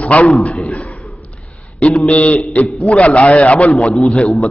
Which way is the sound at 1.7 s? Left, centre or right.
Left.